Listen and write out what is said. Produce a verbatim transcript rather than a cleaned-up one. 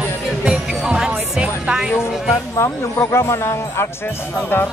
Will take, oh, it take time. Yung, ma'am, yung programa ng Access ng D A R.